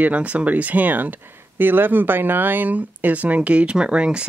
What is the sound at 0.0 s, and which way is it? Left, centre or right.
Speech, right.